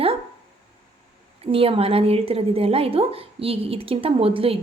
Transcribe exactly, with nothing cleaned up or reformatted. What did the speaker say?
ನಿಯಮ ನಾನು ಹೇಳ್ತಿರೋದಿದೆಯಲ್ಲ, ಇದು ಈಗ ಇದಕ್ಕಿಂತ ಮೊದಲು.